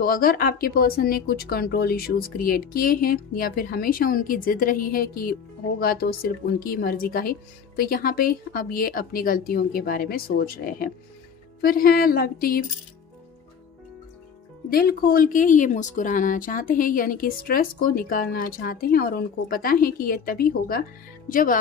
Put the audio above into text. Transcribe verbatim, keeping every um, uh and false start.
तो अगर आपके पर्सन ने कुछ control issues create किए हैं या फिर हमेशा उनकी जिद रही है कि होगा तो सिर्फ उनकी मर्जी का ही, तो यहाँ पे अब ये अपनी गलतियों के बारे में सोच रहे हैं। फिर है लव टिप। दिल खोल के ये मुस्कुराना चाहते हैं, यानी कि स्ट्रेस को निकालना चाहते हैं और उनको पता है कि ये तभी होगा जब आप।